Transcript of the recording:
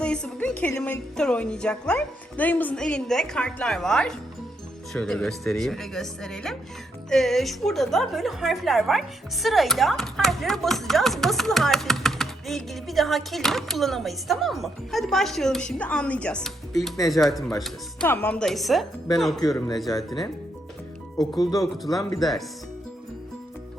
Dayısı bugün kelimeler oynayacaklar. Dayımızın elinde kartlar var. Şöyle göstereyim. Şöyle gösterelim. Şurada da böyle harfler var. Sırayla harflere basacağız. Basılı harfle ilgili bir daha kelime kullanamayız, tamam mı? Hadi başlayalım şimdi, anlayacağız. İlk Necati'nin başlasın. Tamam dayısı. Ben okuyorum Necati'ni. Okulda okutulan bir ders.